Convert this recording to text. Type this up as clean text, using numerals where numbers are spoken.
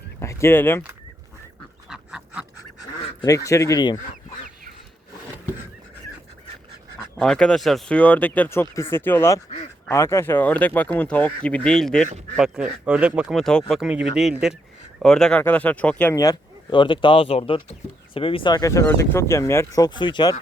Girelim. Direkt içeri gireyim. Arkadaşlar suyu ördekler çok pisletiyorlar. Arkadaşlar ördek bakımı tavuk gibi değildir. Bakın ördek bakımı tavuk bakımı gibi değildir. Ördek arkadaşlar çok yem yer. Ördek daha zordur. Sebebi ise arkadaşlar ördek çok yem yer, çok su içer.